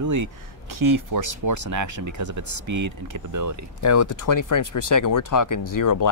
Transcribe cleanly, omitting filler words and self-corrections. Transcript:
Really key for sports and action because of its speed and capability. And with the 20 frames per second, we're talking zero black.